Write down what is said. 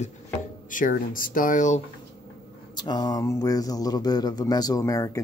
Sheridan style, with a little bit of a Mesoamerican.